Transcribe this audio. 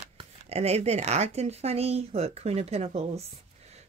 And they've been acting funny. Look, Queen of Pentacles.